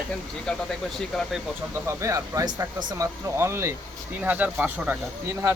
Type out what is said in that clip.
দেখেন যে কালারটা দেখবেন সেই কালারটাই পছন্দ হবে। আর প্রাইস থাকতেছে মাত্র অনলি 3500 টাকা।